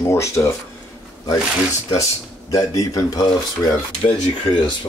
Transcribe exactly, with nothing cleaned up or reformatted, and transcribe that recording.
More stuff like this, that's that deep in puffs. We have Veggie Crisp.